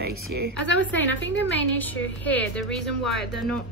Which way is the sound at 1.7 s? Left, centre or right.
Centre.